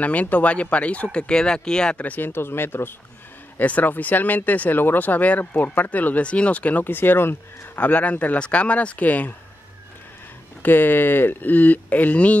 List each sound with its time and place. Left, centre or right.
0.0 s speech: left
2.0 s speech: left
3.5 s speech: left
10.6 s speech: left